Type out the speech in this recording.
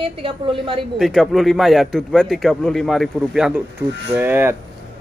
35.000. 35 ya, Dudwet Rp35.000 untuk Dudwet.